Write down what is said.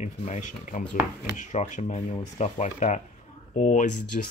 Information. It comes with instruction manual and stuff like that. Or is it just